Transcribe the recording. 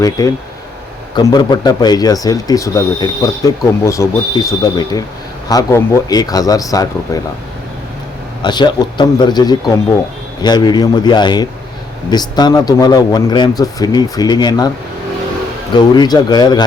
भेटेल. कंबरपट्टा पाहिजे असेल ती सुद्धा भेटेल. प्रत्येक कॉम्बोसोबत ती सुद्धा भेटेल. हा कॉम्बो 1060 रुपयाला. अशा उत्तम दर्जाची कॉम्बो ह्या व्हिडिओमध्ये आहेत. दिसताना तुम्हाला 1 ग्रॅमचं फिलिंग येणार. गौरीच्या गळ्यात.